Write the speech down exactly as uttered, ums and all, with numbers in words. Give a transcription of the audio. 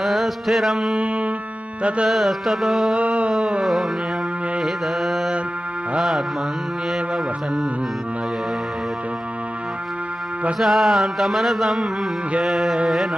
स्थिरं ततस्ततो नियम्यैतत् आत्मन्येव वशं नयेत्। प्रशान्तमनसं ह्येनं।